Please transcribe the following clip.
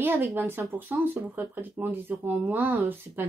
Avec 25%, ça vous ferait pratiquement 10 euros en moins, c'est pas